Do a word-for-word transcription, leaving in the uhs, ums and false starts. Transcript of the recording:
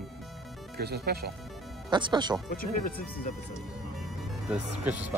Christmas special. That's special. What's your favorite Simpsons episode? This Christmas special.